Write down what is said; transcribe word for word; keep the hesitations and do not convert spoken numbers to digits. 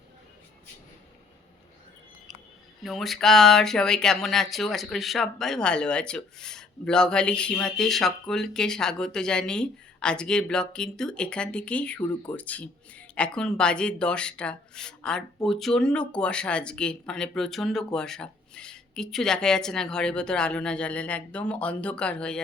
নমস্কার, সবাই কেমন আছো? আশা করি সবাই ভালো আছো। ব্লগহলিক সীমাতে সকলকে স্বাগত জানিয়ে আজকের ব্লগ কিন্তু এখান থেকেই শুরু করছি। এখন বাজে দশটা আর প্রচণ্ড কুয়াশা আজকে, মানে প্রচণ্ড কুয়াশা, কিচ্ছু দেখা যাচ্ছে না, ঘরের ভেতর আলো না জ্বালালে একদম অন্ধকার হয়ে যাচ্ছে।